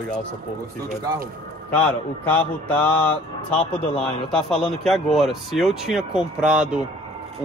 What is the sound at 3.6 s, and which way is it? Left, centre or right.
Speech, left.